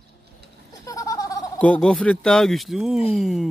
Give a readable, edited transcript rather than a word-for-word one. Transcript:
Gofret daha güçlü. Uuu.